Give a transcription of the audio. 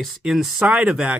Inside of